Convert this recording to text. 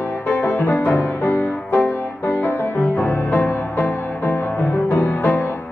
(no speech)